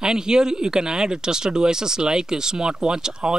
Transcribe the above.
And here you can add trusted devices like smartwatch or